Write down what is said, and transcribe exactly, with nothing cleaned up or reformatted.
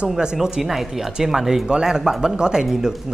Galaxy Note chín này thì ở trên màn hình có lẽ là các bạn vẫn có thể nhìn được.